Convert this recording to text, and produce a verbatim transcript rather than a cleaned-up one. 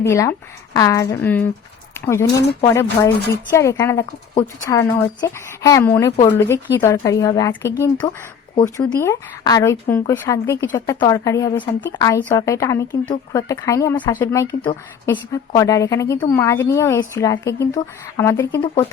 দিলাম। আর ওই জন্যই আমি পরে ভয়েস দিচ্ছি। আর এখানে দেখো কচু ছাড়ানো হচ্ছে। হ্যাঁ, মনে পড়লো যে কী তরকারি হবে আজকে, কিন্তু কচু দিয়ে আর ওই পুঙ্কো শাক দিয়ে কিছু একটা তরকারি হবে সামথিং। আর এই তরকারিটা আমি কিন্তু খুব একটা খাইনি, আমার শাশুড়ি মাই কিন্তু বেশিরভাগ করে। আর এখানে কিন্তু মাছ নিয়েও এসেছিলো আজকে, কিন্তু আমাদের কিন্তু।